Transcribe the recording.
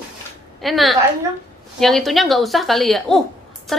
Enak. Yang itunya nggak usah kali ya.